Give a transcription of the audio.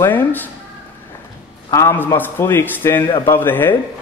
Slams. Arms must fully extend above the head.